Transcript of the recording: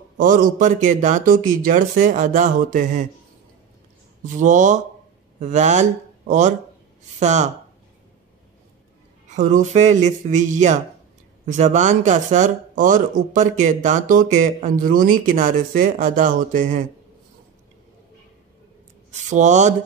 और ऊपर के दांतों की जड़ से अदा होते हैं। ज़, ज़ाल और सा। हुरूफ़ लिस्विया ज़बान का सर और ऊपर के दांतों के अंदरूनी किनारे से अदा होते हैं। स्वाद।